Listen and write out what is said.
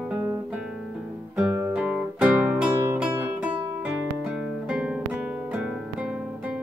(no speech)